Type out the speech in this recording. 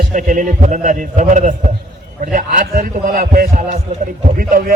केलेली फलंदाजी जबरदस्त. म्हणजे आज जरी तुम्हाला अपयश आलं असलं तरी भवितव्य.